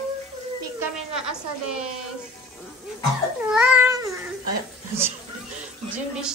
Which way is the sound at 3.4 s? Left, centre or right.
Centre.